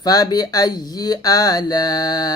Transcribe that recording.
ফাবিআইয়ি আলা।